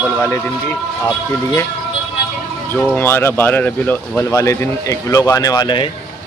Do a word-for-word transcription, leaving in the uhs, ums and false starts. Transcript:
वाले दिन भी आपके लिए जो हमारा बारह रबीउल अव्वल वाले दिन एक व्लॉग आने वाला है।